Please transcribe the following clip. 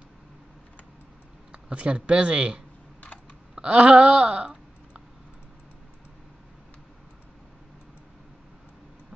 Let's get busy.